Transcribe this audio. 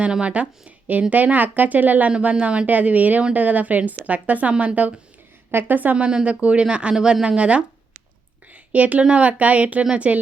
అనమాట. ఎంతైనా అక్క చెల్లెళ్ళ అనుబంధం అంటే అది వేరే ఉంటుంది కదా ఫ్రెండ్స్. రక్త సంబంధంతో కూడిన అనుబంధం కదా. ఎట్లున్నావు అక్క, ఎట్లున్నావు చెల్లి?